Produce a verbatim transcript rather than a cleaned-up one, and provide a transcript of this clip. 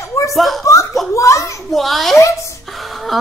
Where's the book? What? What?